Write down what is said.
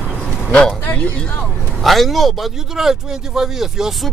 No, 30 years old. I know, but you drive 25 years. You're super.